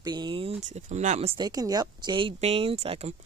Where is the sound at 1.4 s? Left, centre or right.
Centre.